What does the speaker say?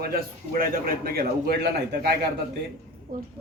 दरवाजा उघडायचा प्रयत्न केला, उघडला नाही, तर काय करतात ते?